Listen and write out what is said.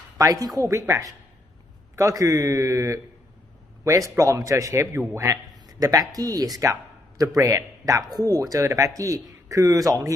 ไปที่คู่บิ๊กแมตช์ ก็คือ เวสต์บรอมเจอเชฟยูฮะ The Baggies กับ The Blade ดาบคู่เจอ The Baggies คือ 2 ที